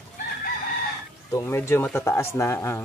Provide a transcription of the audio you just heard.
Itong medyo matataas na ang